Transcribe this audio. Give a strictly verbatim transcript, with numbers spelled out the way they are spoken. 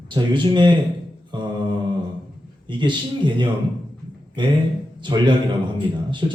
자, 요즘에 어, 이게 신개념의 전략이라고 합니다. 실제.